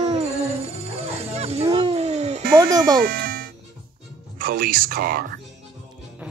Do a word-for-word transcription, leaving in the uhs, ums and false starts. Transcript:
Motorboat. Police car.